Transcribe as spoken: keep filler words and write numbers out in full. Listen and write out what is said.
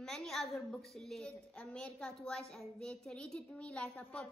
Many other books later. America twice and they treated me like a pup.